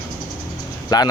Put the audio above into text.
ร้าน